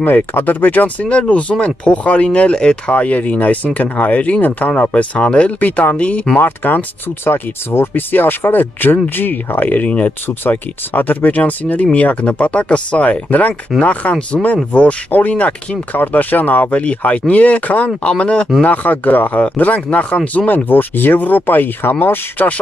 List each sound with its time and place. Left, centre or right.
0.0 s speech: left
6.3 s speech: left
10.2 s speech: left